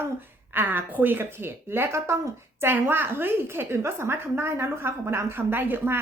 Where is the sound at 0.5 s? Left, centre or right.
Right.